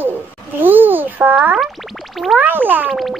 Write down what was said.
V for violin.